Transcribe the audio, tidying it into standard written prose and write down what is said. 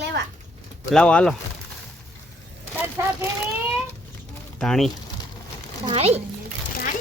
લેવા. લાવો, હાલો. ધાણી. ધાણી.